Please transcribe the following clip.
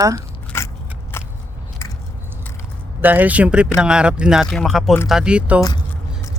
Dahil syempre pinangarap din natin makapunta dito.